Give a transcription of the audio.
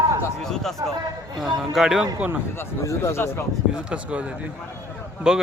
विजू तासगाव. हां, गाडीवान कोण? विजू तासगाव. विजू तासगाव झाली बघ.